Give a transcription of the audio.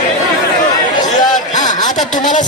हा, आता तुम्हाला.